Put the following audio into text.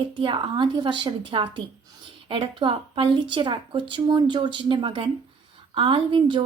എത്തിയ ആദ്യ വർഷ വിദ്യാർത്ഥി. എടത്വ പള്ളിച്ചിറ കൊച്ചുമോൻ ജോർജിന്റെ മകൻ ആൽവിൻ.